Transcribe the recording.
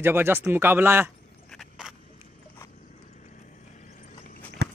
ଜବରଦସ୍ତ ମୁକାବଲା।